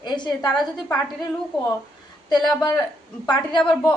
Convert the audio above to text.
এসে তারা যদি পার্টির লোক, তাহলে আবার পার্টির আবার।